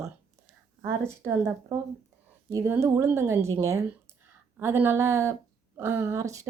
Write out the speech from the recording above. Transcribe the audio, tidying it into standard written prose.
அரைச்சிட்டு வந்த அப்புறம் இது வந்து உளுந்தங்கஞ்சிங்க. அதை நல்லா அரைச்சிட்டு.